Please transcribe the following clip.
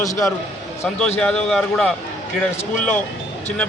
సంతోష్ యాదవ్ గారు కూడా ఇక్కడ స్కూల్లో చిన్న.